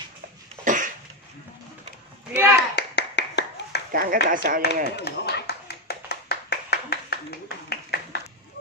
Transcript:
Căng cái tay sau vô nghe.